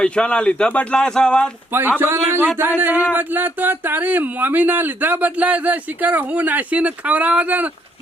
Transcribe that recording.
પૈસાના લીધે બદલાય છે અવાજ. આ બધું એમાં પૈસાના લીધા થાય છે. નહીં બદલાતો, તારી મમ્મીના લીધા બદલાય છે. શિખર હું નાસીને ખવડાવે છે ને.